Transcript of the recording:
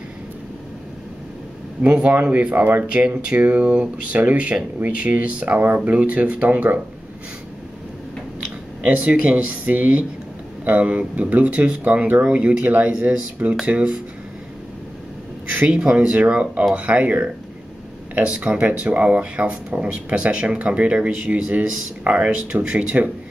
Move on with our Gen 2 solution, which is our Bluetooth dongle. As you can see, the Bluetooth dongle utilizes Bluetooth 3.0 or higher as compared to our health perception computer, which uses RS-232.